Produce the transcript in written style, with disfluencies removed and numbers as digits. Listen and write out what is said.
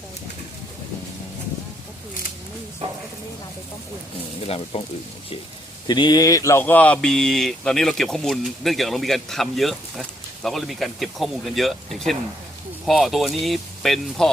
แต่ว่าก็คือยังไม่มีเชื้อก็จะไม่ได้ลามไปป้องอื่น ไม่ลามไปป้องอื่นโอเคทีนี้เราก็มีตอนนี้เราเก็บข้อมูลเนื่องจากเรามีการทำเยอะนะเราก็เลยมีการเก็บข้อมูลกันเยอะ อย่างเช่น พ่อตัวนี้เป็นพ่อ